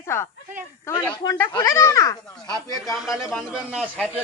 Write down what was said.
তোমার ফোনটা খুলে দাও না। সাপে কামড়ালে বাঁধবেন না, সাপে।